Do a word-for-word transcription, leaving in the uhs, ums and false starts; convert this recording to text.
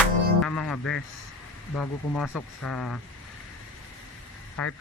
Mga bes, bago pumasok sa.